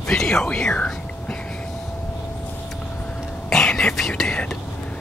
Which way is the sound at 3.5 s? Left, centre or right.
Centre.